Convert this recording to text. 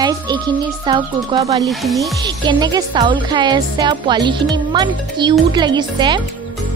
Guys, এইখিনি চাওক, কুকুৰা পোৱালিখিনি কেনেকৈ চাউল খাই আছে আৰু পোৱালিখিনি ইমান কিউট লাগিছে।